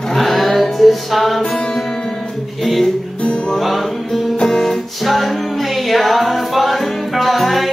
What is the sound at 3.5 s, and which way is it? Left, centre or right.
Music, centre.